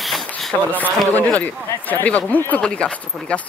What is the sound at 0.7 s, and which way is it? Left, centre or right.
Speech, left.